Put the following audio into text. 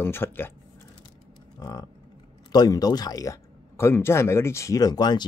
出嘅，啊，對唔到齊嘅。佢唔知係咪嗰啲齒輪關節。